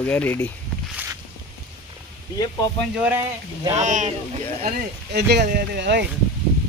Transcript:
हो गया रेडी। ये पॉपन जो रहे हैं। अरे देखा देखा देखा ओए।